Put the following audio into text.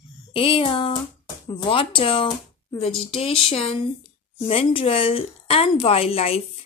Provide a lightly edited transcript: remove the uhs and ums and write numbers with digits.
Air, water, vegetation, mineral and wildlife.